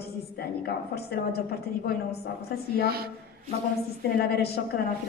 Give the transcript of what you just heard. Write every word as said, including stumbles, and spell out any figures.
Sistemica. Forse la maggior parte di voi non sa cosa sia, ma consiste nell'avere shock anafilattico.